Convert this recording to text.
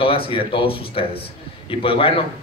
Todas y de todos ustedes. Y pues bueno.